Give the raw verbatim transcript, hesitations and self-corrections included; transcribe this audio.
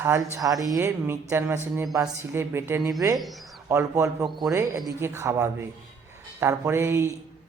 ছাল ছাড়িয়ে মিক্সচার মেশিনে বা শিলে বেটে নেবে, অল্প অল্প করে এদিকে খাওয়াবে। তারপরে এই।